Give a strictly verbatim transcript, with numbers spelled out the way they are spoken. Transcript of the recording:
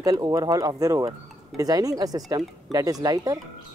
Overhaul of the rover, designing a system that is lighter,